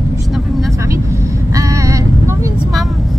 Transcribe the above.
Jakimiś nowymi nazwami. No więc mam.